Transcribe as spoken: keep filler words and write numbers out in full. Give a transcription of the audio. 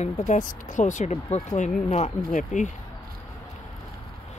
But that's closer to Brooklyn, not in Whippy.